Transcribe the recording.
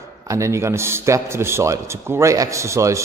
and then you're going to step to the side. It's a great exercise.